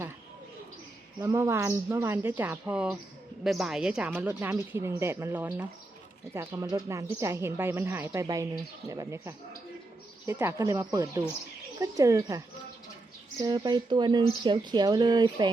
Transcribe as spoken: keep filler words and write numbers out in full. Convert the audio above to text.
ค่ะ แล้วเมื่อวานเมื่อวานจ๊ะจ๋าพอบ่ายๆจ๊ะจ๋ามารดน้ำอีกทีหนึ่งแดดมันร้อนเนาะจ๊ะจ๋าก็มารดน้ำจ๊ะจ๋าเห็นใบมันหายไปใบหนึ่งเนี่ยแบบนี้ค่ะ จ๊ะจ๋าก็เลยมาเปิดดู ก็เจอค่ะ เจอไปตัวหนึ่งเขียวๆเลยแฝง